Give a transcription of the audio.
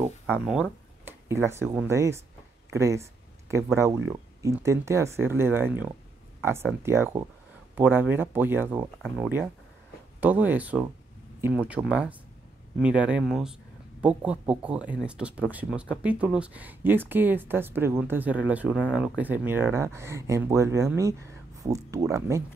Amor? Y la segunda es, ¿crees que Braulio intente hacerle daño a Santiago por haber apoyado a Nuria? Todo eso y mucho más miraremos poco a poco en estos próximos capítulos. Y es que estas preguntas se relacionan a lo que se mirará en Vuelve a mí futuramente.